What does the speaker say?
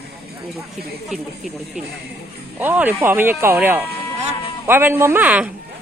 นี่ลูกชิ้น ลูกชิ้น ลูกชิ้น ลูกชิ้น โอ้ เดี๋ยวพ่อแม่ยายเก่าแล้ว ว่าเป็นบ่มา